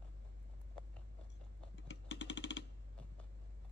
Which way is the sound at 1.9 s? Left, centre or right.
Left.